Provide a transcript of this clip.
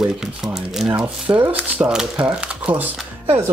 We can find in our first starter pack. Of course, as